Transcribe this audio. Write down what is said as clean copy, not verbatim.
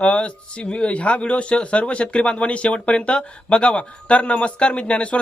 हा व्हिडिओ सर्व शेतकरी बांधवांनी शेवटपर्यंत बघावा. तर नमस्कार, मी ज्ञानेश्वर.